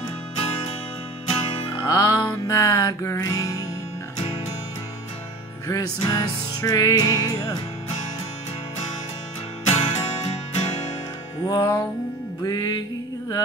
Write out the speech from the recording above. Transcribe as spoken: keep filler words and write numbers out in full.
On that green Christmas tree won't be the